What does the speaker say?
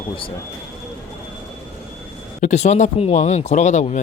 가고 있어요. 이렇게 수완나품 공항은 걸어가다 보면